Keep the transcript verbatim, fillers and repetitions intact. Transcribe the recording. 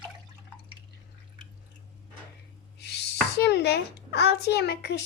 Şimdi altı yemek kaşığı.